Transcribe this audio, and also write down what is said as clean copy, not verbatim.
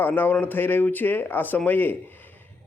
અનાવરણ થઈ રહ્યું છે. આ સમયે.